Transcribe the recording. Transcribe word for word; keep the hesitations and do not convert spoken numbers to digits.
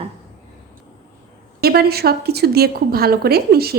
এবারে সব কিছু দিয়ে খুব ভালো করে মিশিয়ে।